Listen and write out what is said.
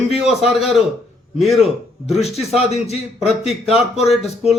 MVO sir గారు, మీరు దృష్టి సాధించి ప్రతి కార్పొరేట్ స్కూల్.